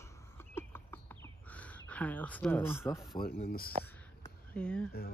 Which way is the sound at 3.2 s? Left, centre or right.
Left.